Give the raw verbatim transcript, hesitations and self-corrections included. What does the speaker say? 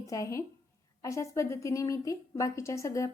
आहे. अशाच पद्धतीने मी ते बाकीच्या सगळ्या.